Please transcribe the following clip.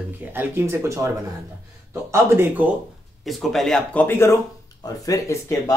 किया, एल्कीन से कुछ और बनाया था। तो अब देखो इसको पहले आप कॉपी करो और फिर इसके बाद।